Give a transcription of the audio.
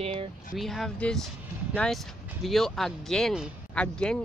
There we have this nice view again. Again.